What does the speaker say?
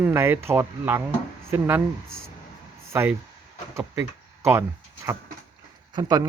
ไหนถอดหลังเส้นนั้น ใส่กลับไปก่อนครับ ขั้นตอน